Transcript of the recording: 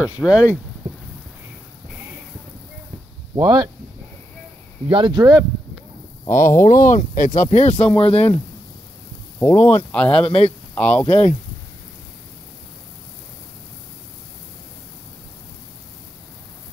Ready? What? You got a drip? Oh, hold on. It's up here somewhere then. Hold on. I haven't made... Okay.